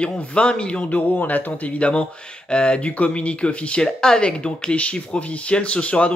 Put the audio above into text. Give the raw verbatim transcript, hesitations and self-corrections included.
Vingt millions d'euros en attente évidemment euh, du communiqué officiel avec donc les chiffres officiels. Ce sera donc